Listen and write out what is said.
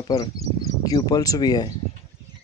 पर क्यूपल्स भी है।